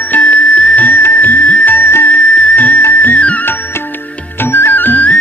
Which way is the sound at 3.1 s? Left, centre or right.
Left.